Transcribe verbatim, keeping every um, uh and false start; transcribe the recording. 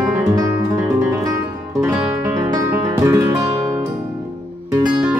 (no speech)